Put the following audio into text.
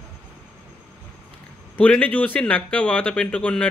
పులిని చూసి నక్క వాత పెట్టుకున్నట్టు.